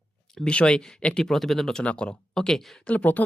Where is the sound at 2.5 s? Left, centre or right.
Centre.